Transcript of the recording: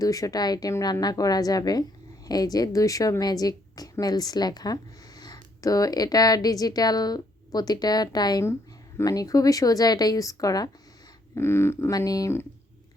200টা item রান্না করা যাবে। এই যে 200 ম্যাজিক মেলস লেখা। তো এটা ডিজিটাল প্রতিটা টাইম, মানে খুবই সোজা এটা ইউজ করা, মানে।